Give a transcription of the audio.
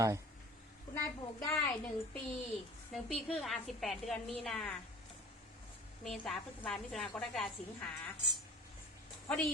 คุณนายปลูกได้1 ปี1 ปีครึ่งอ่ะ18 เดือนมีนา เมษาพฤษภามิถุนากรกฎาสิงหา พอดี